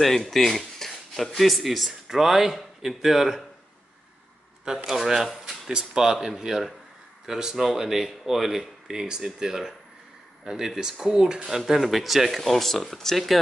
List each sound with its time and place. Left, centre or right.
0.0 s speech: centre
2.0 s speech: centre
4.8 s speech: centre
5.7 s speech: centre
11.4 s speech: centre